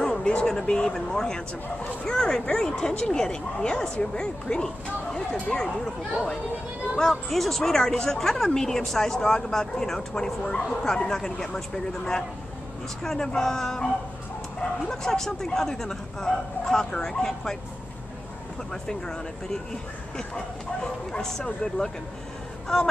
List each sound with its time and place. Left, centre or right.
0.0 s speech: centre
7.0 s speech: centre
18.7 s speech: centre